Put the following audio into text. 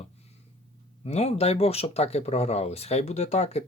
Ну, дай Бог, щоб так і програлось. Хай буде так і.